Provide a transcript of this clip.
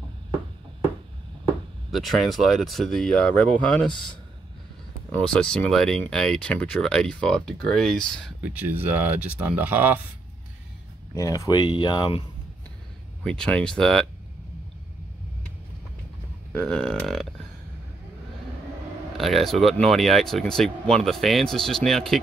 The translator to the Rebel harness. We're also simulating a temperature of 85 degrees, which is just under half. Now if we change that, okay, so we've got 98, so we can see one of the fans has just now kicked.